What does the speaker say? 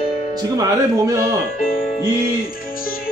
지금 아래 보면 이